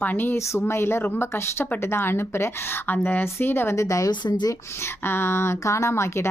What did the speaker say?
பணி சுமையில் ரொம்ப கஷ்டப்பட்டு தான் அனுப்புகிறேன். அந்த சீடை வந்து தயவு செஞ்சு காணாம.